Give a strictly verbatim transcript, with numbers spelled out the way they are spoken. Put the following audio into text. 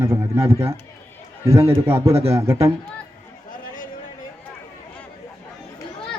జ్ఞాపిక. నిజంగా ఇది ఒక అద్భుత ఘ- ఘట్టం.